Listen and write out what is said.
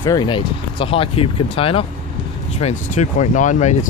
Very neat. It's a high cube container, which means it's 2.9 meters